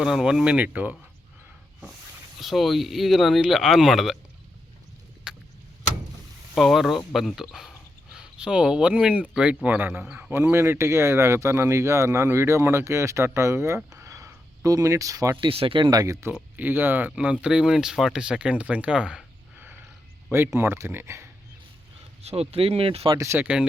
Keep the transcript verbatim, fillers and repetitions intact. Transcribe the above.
ನಾನು one minute. So ಈಗ ನಾನು ಇಲ್ಲಿ ಆನ್ ಮಾಡಿದೆ, ಪವರು ಬಂತು. So one minute weight ಮಾಡೋಣ. ಒನ್ ಮಿನಿಟಿಗೆ ಇದಾಗುತ್ತಾ? ನಾನೀಗ ನಾನು ವೀಡಿಯೋ ಮಾಡೋಕ್ಕೆ ಸ್ಟಾರ್ಟ್ ಆಗಾಗ two minutes forty second ಆಗಿತ್ತು. ಈಗ ನಾನು three minutes forty second ತನಕ ವೆಯ್ಟ್ ಮಾಡ್ತೀನಿ. So three minute forty second.